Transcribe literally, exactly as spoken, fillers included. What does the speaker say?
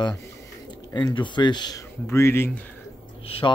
Uh, angelfish breeding shop.